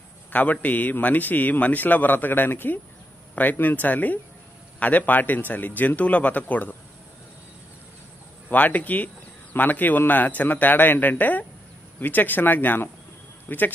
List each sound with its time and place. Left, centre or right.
0.3 s speech: left
8.5 s speech: left